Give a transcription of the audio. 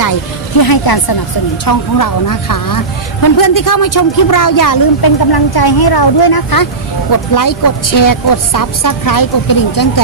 ที่ให้การสนับสนุนช่องของเรานะคะ เพื่อนๆที่เข้ามาชมคลิปเราอย่าลืมเป็นกำลังใจให้เราด้วยนะคะ กดไลค์กดแชร์กด subscribe กดกระดิ่งแจ้งเตือน